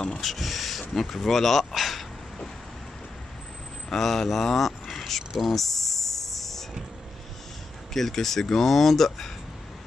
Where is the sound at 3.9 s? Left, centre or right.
Centre.